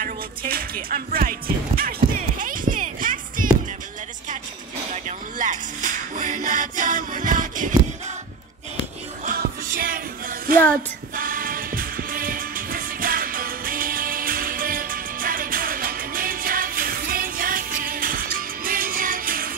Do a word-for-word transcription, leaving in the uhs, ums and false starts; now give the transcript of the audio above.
We'll take it. I'm Brighton. Ashton. Peyton. Paxton. Never let us catch you with your guard down, relax. We're not done, we're not giving up. Thank you all for sharing the Lot. Fight. First you gotta believe it. Try to do it like a ninja kids, ninja kids, ninja kids.